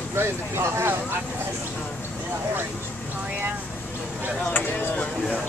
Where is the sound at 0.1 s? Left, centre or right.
Right.